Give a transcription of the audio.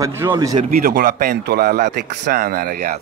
Fagioli servito con la pentola alla texana, ragazzi.